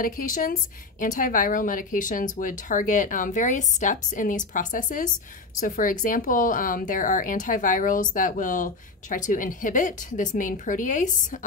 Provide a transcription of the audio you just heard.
Medications. Antiviral medications would target various steps in these processes. So for example, there are antivirals that will try to inhibit this main protease.